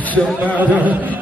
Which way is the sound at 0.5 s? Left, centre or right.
Right.